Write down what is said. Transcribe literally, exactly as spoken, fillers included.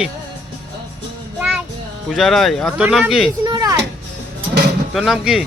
পূজা রায়। আর তোর নাম কি? কৃষ্ণ রায়। তোর নাম কি?